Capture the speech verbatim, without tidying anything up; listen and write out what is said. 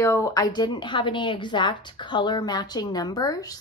I didn't have any exact color matching numbers.